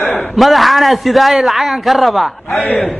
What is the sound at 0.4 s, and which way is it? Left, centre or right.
A man's voice, centre.